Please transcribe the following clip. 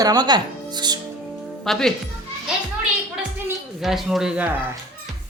ರಮಕ್ಕ, ಪಾಪಿ. ನೋಡಿ, ಕುಡಿಸ್ತೀನಿ. ಗಾಯ್ಸ್, ನೋಡಿ ಈಗ.